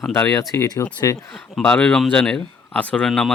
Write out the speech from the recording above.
দাঁড়িয়ে আছি এটি হচ্ছে 12ই রমজানের আসরের নামাজ।